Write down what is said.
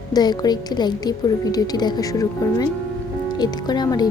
দয়া করে একটি লাইক দিয়ে পুরো ভিডিওটি দেখা শুরু করবেন, এতে করে আমার এই